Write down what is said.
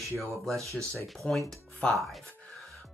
Of, let's just say, 0.5.